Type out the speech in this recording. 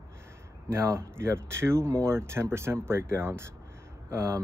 Now, you have two more 10% breakdowns.